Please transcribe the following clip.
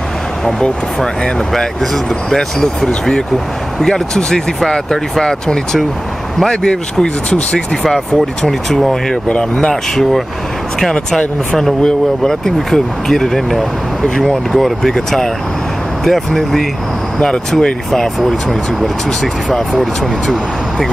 On both the front and the back. This is the best look for this vehicle. We got a 265 35 22. Might be able to squeeze a 265 40 22 on here, but I'm not sure. It's kind of tight in the front of the wheel well, but I think we could get it in there if you wanted to go with a bigger tire. Definitely not a 285 40 22, but a 265 40 22. I think.